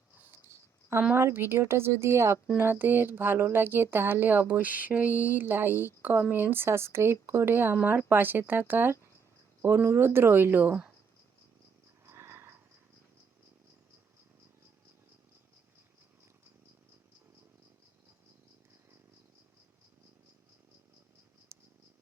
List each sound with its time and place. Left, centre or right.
1.1 s speech: right
12.0 s a sound: right
21.5 s purr: right